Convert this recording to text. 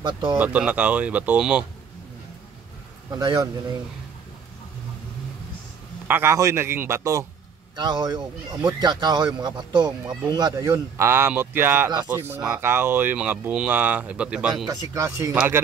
Bato. Bato na kahoy, bato mo. Mandayon yun yung Ah, kahoy naging bato. Kahoy o amutya kahoy, mga bato, mga bunga dayon. Ah, mutya, Klase-klase, tapos mga kahoy, mga bunga, iba't ibang klase-klase mga.